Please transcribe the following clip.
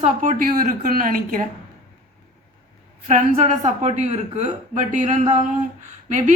Supportive இருக்குன்னு நினைக்கிறேன். ஃப்ரெண்ட்ஸோட சப்போர்ட்டிவ் இருக்குது. பட் இருந்தாலும் மேபி.